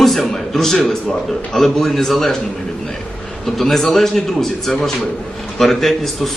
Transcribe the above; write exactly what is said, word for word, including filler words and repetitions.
Друзями дружили з владою, але були незалежними від неї. Тобто незалежні друзі — це важливо. Паритетні стосунки.